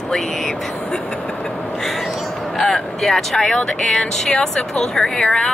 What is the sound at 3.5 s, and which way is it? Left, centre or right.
Speech, centre.